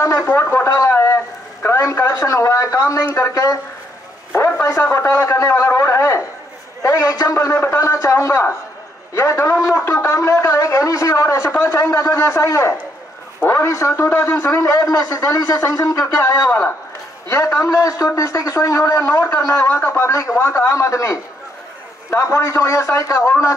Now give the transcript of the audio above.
में बहुत घोटाला है, क्राइम करप्शन हुआ है, काम नहीं करके बहुत पैसा घोटाला करने वाला रोड है। एक एग्जांपल मैं बताना चाहूंगा, ये दोलुंगमुख टू कामले का एक NEC road है, सिपा चाइंगा जो जैसा ही है, वो भी 2007-8 में दिल्ली से सैंक्शन करके आया वाला। ये कामले डिस्ट्रिक्ट सोइंग नोट करना है वहाँ का पब्लिक, वहाँ का आम आदमी। दापोरिजो ये साइड का अरुणाचल।